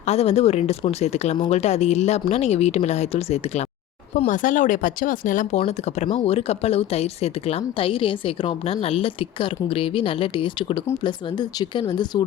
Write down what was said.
அதை வந்து ஒரு 2 ஸ்பூன் சேர்த்துக்கலாம். உங்கள்கிட்ட அது இல்லை அப்படின்னா நீங்கள் வீட்டு மிளகாய்த்தூள் சேர்த்துக்கலாம். இப்போ மசாலாவுடைய பச்சை வாசனைலாம் போனதுக்கப்புறமா ஒரு கப் அளவு தயிர் சேர்த்துக்கலாம். தயிர் ஏன் சேர்க்குறோம் அப்படின்னா நல்ல திக்காக இருக்கும் கிரேவி, நல்ல டேஸ்ட்டு கொடுக்கும். ப்ளஸ் வந்து சிக்கன் வந்து சூடு.